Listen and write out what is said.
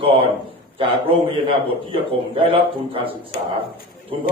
กรจากโรงเรียนนาบทพิทยาคมได้รับทุนการศึกษาทุน